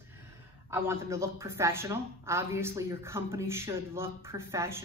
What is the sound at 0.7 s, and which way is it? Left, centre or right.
A man's voice, centre.